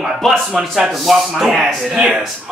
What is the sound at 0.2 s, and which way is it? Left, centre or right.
Speech, centre.